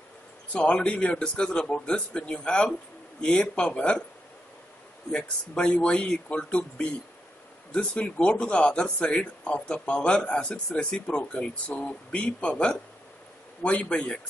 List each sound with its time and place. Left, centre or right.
0.5 s a man's voice: centre
5.1 s a man's voice: centre